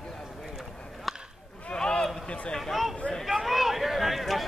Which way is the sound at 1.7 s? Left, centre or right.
Left.